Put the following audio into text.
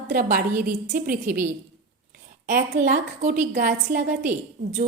বাড়িয়ে দিচ্ছে পৃথিবীর। 1 লাখ কোটি গাছ লাগাতে।